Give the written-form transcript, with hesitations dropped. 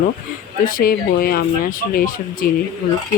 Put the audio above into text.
তো সেই বইয়ে আমি আসলে এইসব জিনিসগুলো।